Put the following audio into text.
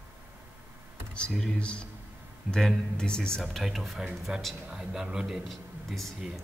Series. Then this is subtitle file that I downloaded this here.